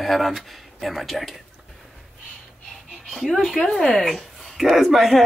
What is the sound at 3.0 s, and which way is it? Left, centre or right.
Speech, centre.